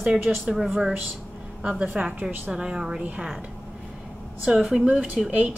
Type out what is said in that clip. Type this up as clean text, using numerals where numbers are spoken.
They're just the reverse of the factors that I already had. So if we move to 8